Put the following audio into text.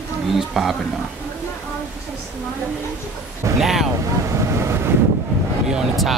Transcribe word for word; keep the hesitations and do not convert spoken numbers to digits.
These popping though. Now, we on the top.